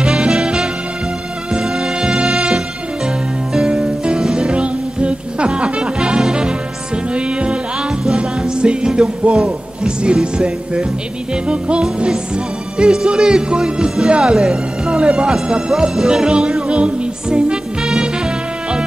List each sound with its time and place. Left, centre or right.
0.0 s music: centre
12.7 s speech: centre
15.3 s music: centre